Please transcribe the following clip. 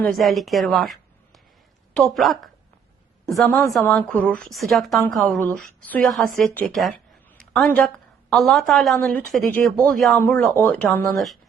Özellikleri var. Toprak zaman zaman kurur, sıcaktan kavrulur, suya hasret çeker. Ancak Allah Teala'nın lütfedeceği bol yağmurla o canlanır.